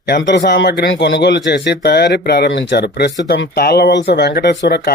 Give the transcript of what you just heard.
యంత్ర సామగ్రిని కొనుగోలు చేసి తయారీ ప్రారంభించారు. ప్రస్తుతం తాళ్లవలస వెంకటేశ్వర